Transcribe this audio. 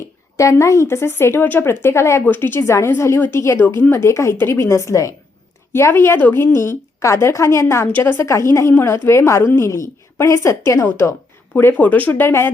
त्यांनाही तसेच सेटवरच्या प्रत्येकाला या गोष्टीची जाणीव झाली होती की या दोघींमध्ये काहीतरी बिनसलंय. यावेळी या दोघींनी कादर खान यांना आमच्यात असं काही नाही म्हणत वेळ मारून नेली, पण हे सत्य नव्हतं. पुढे फोटोशूट दरम्यान.